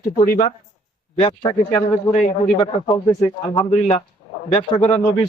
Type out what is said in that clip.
একটি পরিবার, ব্যবসাকে কেন্দ্র করে এই পরিবারটা চলতেছে আলহামদুলিল্লাহ। ব্যবসা করা নবীর।